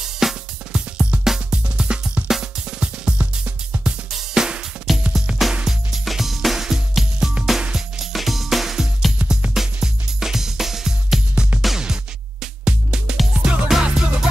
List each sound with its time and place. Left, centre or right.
0.2 s drum: centre
5.4 s music: centre
9.2 s music: centre
9.5 s music: centre